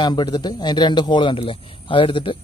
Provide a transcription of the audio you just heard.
Clamp എടുത്തിട്ട് അതിന്റെ രണ്ട് ഹോൾ കണ്ടില്ലേ, അതെടുത്തിട്ട്.